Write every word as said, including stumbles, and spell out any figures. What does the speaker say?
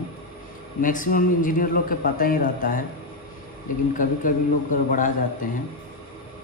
Maximum engineer लोग के पता ही रहता है, लेकिन कभी कभी लोग गड़बड़ा जाते हैं।